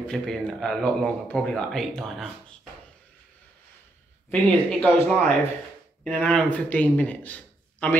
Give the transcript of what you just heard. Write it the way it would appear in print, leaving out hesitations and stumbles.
Flipping a lot longer, probably like 8-9 hours. Thing is, it goes live in an hour and 15 minutes.